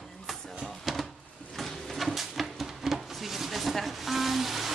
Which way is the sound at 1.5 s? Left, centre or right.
Centre.